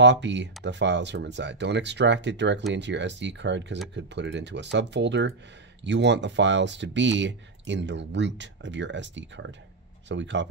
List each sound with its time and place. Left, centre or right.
0.0 s speech: right